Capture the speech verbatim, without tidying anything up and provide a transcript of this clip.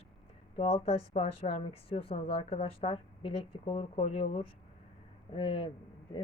Doğal taş sipariş vermek istiyorsanız arkadaşlar, bileklik olur, kolye olur. E,